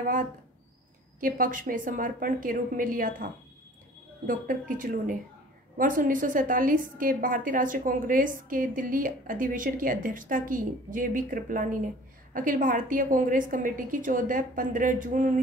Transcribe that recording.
के पक्ष में समर्पण के रूप में लिया था? डॉक्टर किचलू ने। वर्ष 1947 के भारतीय राष्ट्रीय कांग्रेस के दिल्ली अधिवेशन की अध्यक्षता की जेबी कृपलानी ने। अखिल भारतीय कांग्रेस कमेटी की 14-15 जून।